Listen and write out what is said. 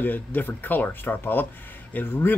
A different color star polyp. It really